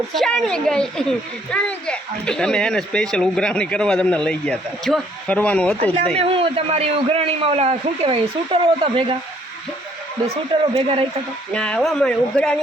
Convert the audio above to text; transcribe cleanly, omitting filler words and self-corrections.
શાની ગઈ શાની ગઈ. તમે એને સ્પેશિયલ ઉઘરાણી કરવા તમને લઈ ગયા હતા. જો. ફરવાનું હતું જ એટલે અમે નહીં. હું તમારી ઉઘરાણીમાં ઓલા શું કહેવાય, શૂટરો હતા ભેગા, બે શૂટરો ભેગા રાખ્યા હતા. ના હવે મને ઉઘરાણી.